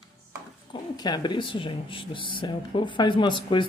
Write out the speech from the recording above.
Como que abre isso, gente do céu? O povo faz umas coisas.